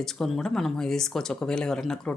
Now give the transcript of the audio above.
తెచ్చుకొని కూడా మనం వేసుకోవచ్చు. ఒకవేళ ఎవరన్నా.